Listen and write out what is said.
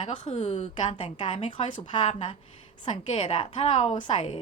ก็คือการแต่งกายไม่ค่อยสุภาพนะ สังเกตอะถ้าเราใส่